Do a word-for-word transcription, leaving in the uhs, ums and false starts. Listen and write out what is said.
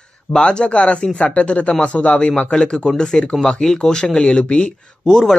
பாஜக அரசின் சட்ட திருத்த மசோதாவை மக்களுக்கு கொண்டு சேர்க்கும் வகையில் கோஷங்கள் எழுப்பி ஊர்வலம்.